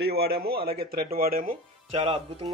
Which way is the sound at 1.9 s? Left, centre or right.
Right.